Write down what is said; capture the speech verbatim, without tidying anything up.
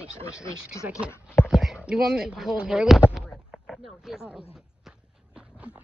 Leash, leash, leash, because I can't. Yeah. You want me to hold her leash? No, his, his. Oh, okay.